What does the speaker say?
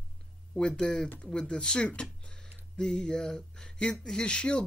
with the suit. His shield.